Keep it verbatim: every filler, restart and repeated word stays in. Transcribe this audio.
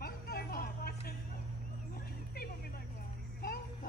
Both of them. People be like, well, you're Both.